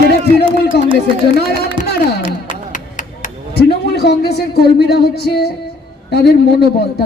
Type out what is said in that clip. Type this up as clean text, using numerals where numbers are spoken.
এটা তৃণমূল কংগ্রেসের জন্য। আর আপনারা তৃণমূল কংগ্রেসের কর্মীরা হচ্ছে তাদের মনোবল।